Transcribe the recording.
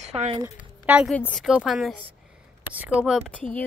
Fine. Got a good scope on this. Scope up to you.